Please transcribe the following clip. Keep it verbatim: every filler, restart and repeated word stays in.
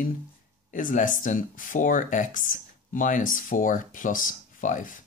Is less than four x minus four plus five.